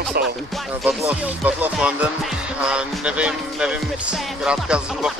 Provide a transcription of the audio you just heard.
Stalo? Battle of London, nevím, zkrátka zhruba.